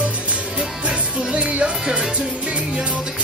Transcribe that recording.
It blissfully occurred to me, all the